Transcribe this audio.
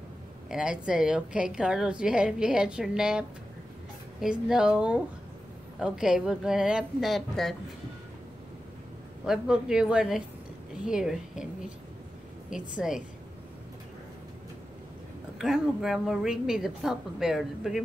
And I'd say, okay, Carlos, have you had your nap? He said, no. Okay, we're going to nap, nap, nap. What book do you want to hear? And he'd say, Grandma, Grandma, read me the Papa Bear.